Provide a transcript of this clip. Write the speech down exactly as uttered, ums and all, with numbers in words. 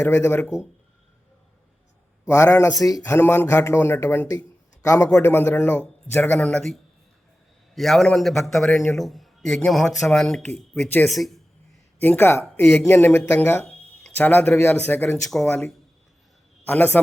ఇరవై ఐదు వరకు వారాణసి హనుమాన్ ఘాట్లో ఉన్నటువంటి కామకోటి మందిరంలో జరగనున్నది. యావన మంది భక్తవరేణ్యులు యజ్ఞ మహోత్సవానికి విచ్చేసి ఇంకా ఈ యజ్ఞ నిమిత్తంగా చాలా ద్రవ్యాలు సేకరించుకోవాలి. అన్న.